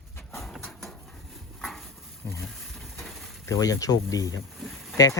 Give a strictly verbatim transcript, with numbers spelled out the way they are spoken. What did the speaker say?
นี่ฮะ ถือว่ายังโชคดีครับ แต่ถ้า